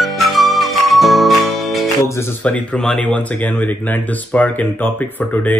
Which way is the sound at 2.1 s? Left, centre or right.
Left.